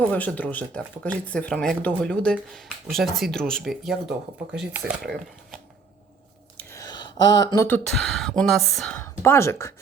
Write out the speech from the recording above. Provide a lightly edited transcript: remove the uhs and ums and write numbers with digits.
Ви вже дружите? Покажіть цифрами, як довго люди вже в цій дружбі. Як довго? Покажіть цифрою. Ну, тут у нас пажик.